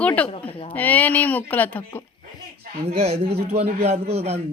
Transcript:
కూటు ఏ నీ ముక్కుల తక్కువ. ఎందుకు చుట్టూ అని అందుకో.